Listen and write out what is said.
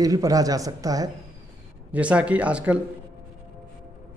भी पढ़ा जा सकता है। जैसा कि आजकल।